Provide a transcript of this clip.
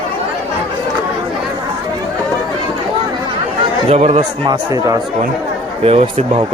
जबरदस्त मासे आहेत आज पण, व्यवस्थित भाव.